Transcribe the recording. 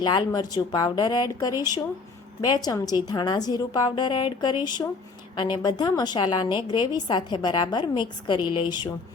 લાલ મરચું powder add કરીશું. 2 ચમચી ધાણા જીરું પાવડર એડ કરીશું અને બધા મસાલાને ગ્રેવી સાથે બરાબર મિક્સ કરી લઈશું.